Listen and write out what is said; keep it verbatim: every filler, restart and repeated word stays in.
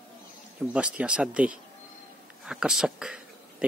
यो बस्ती असाध्यै आकर्षक।